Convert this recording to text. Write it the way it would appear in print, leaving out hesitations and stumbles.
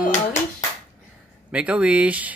Make a wish.